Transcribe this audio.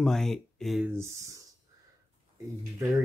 Nuummite is a very